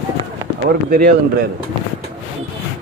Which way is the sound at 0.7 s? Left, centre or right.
Right.